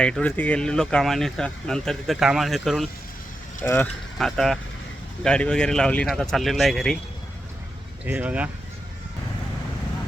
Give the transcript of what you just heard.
साईटवरती गेलेलो कामाने, नंतर तिथं कामा हे करून आता गाडी वगैरे लावली ना, आता चाललेलो आहे घरी. हे बघा.